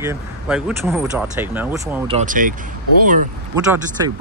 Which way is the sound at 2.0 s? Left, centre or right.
Right.